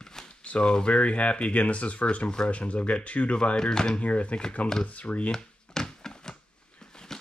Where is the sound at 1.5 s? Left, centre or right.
Left.